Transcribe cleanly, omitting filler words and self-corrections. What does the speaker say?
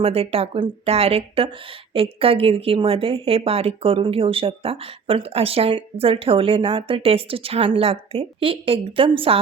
टाकून डायरेक्ट एका गिरकीमध्ये हे बारीक करून घेऊ शकता. परंतु अशा जर ठेवले ना तर टेस्ट छान लागते. ही एकदम.